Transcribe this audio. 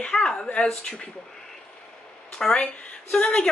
Have as two people. All right, so then they get